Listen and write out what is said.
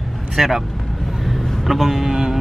Setup. Ano bang